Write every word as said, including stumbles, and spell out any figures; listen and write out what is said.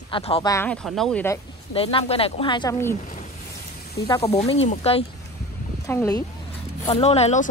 À thỏ vàng hay thỏ nâu gì đấy. Đấy, năm cây này cũng hai trăm nghìn. Thì ra có bốn mươi nghìn một cây. Thanh lý. Còn lô này lô số.